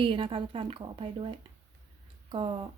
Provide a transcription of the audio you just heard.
นะคะทุกท่านขออภัยด้วย ก็